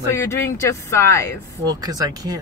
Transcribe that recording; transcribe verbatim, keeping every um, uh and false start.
So you're doing just size. Well, because I can't.